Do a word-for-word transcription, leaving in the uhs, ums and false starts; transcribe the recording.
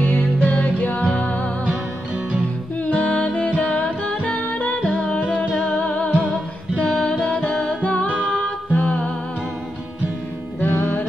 In the yard. Da da da da da da da da da da da da da.